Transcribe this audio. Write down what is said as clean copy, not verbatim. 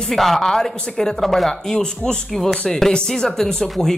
A área que você queira trabalhar e os cursos que você precisa ter no seu currículo.